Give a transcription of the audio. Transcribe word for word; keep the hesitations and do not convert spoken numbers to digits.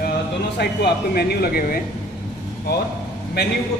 दोनों साइड को आपको मेन्यू लगे हुए हैं और मेन्यू को।